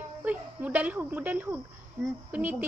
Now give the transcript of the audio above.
Uy, mudalhog, mudalhog. Kuniti.